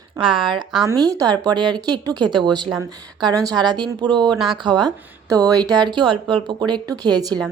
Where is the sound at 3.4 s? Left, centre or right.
Right.